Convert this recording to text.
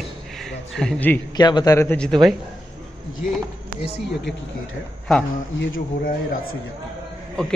जी क्या बता रहे थे जीतू भाई? ये एक ऐसी यज्ञ की कीट है। हाँ। ये जो हो रहा है राजसूय यज्ञ।